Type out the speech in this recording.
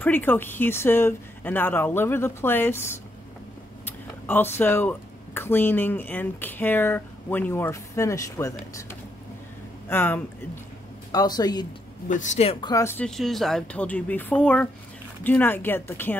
Pretty cohesive and not all over the place. Also, cleaning and care when you are finished with it. Also, with stamp cross stitches, I've told you before, do not get the